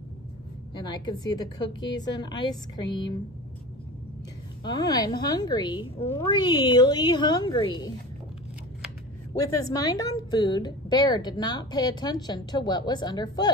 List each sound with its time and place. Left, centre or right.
0.8 s a woman's voice: centre
4.6 s a woman's voice: centre
9.7 s a woman's voice: centre